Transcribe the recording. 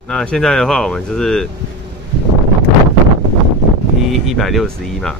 那现在的话，我们就是 P161嘛。